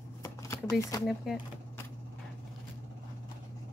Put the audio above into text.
Could be significant.